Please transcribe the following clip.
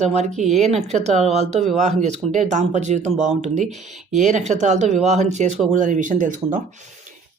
వారికి ఏ నక్షత్రాల వాళ్ళతో వివాహం చేసుకుంటే దాంపత్య జీవితం బాగుంటుంది, ఏ నక్షత్రాలతో వివాహం చేసుకోకూడదు అనే విషయం తెలుసుకుందాం.